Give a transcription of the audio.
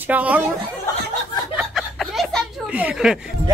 ये सब झूठ।